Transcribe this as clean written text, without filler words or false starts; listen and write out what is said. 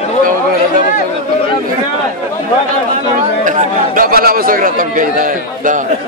Da, ba la vosotros da. Da.